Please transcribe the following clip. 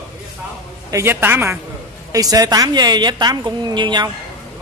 EZ8 à? IC8 với EZ8 cũng như nhau.